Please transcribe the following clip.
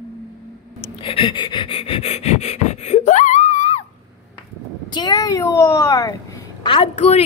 There you are. I'm gonna